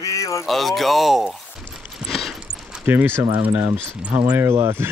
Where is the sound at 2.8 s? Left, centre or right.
Right.